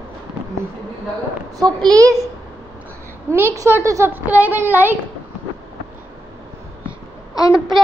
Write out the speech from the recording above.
So please make sure to subscribe and like and press.